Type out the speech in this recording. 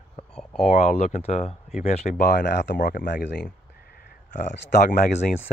Or I'll look into eventually buying an aftermarket magazine. Stock magazine.